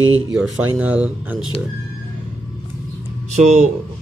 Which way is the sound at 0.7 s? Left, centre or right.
Centre.